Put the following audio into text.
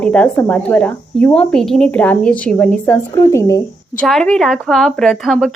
પાટીદાર સમાજ દ્વારા યુવા પેઢીને ગ્રામ્ય જીવનની સંસ્કૃતિને જાળવી રાખવા પ્રથમ.